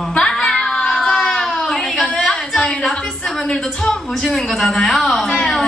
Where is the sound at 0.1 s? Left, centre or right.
Centre.